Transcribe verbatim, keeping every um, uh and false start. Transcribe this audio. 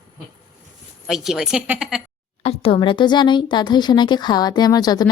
ওই কি বলেছে। আর তোমরা তো জানোই দাদাই সোনাকে খাওয়াতে আমার যত না।